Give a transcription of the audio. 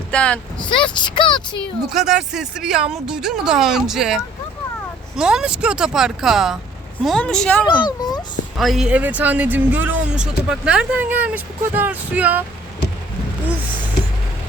Ses çıkartıyor. Bu kadar sesli bir yağmur duydun mu daha önce? Ne olmuş ki otoparka? Ne olmuş yavrum? Olmuş. Ay evet anneciğim, göl olmuş otopark. Nereden gelmiş bu kadar su ya? Uf.